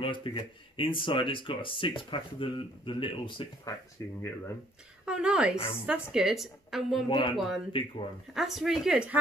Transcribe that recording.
Nice big. Inside, it's got a six pack of the little six packs you can get them. Oh, nice. That's good. And one big one. Big one. That's really good.